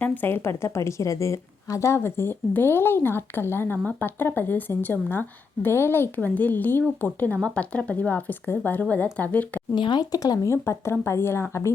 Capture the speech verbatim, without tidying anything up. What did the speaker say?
செயல்படுத்தப்படுகிறது. அதாவது வேலை நாட்களில் நம்ம பத்திரப்பதிவு செஞ்சோம்னா வேலைக்கு வந்து லீவு போட்டு நம்ம பத்திரப்பதிவு ஆஃபீஸ்க்கு வருவதை தவிர்க்க ஞாயிற்றுக்கிழமையும் பத்திரம் பதியலாம் அப்படின்னு.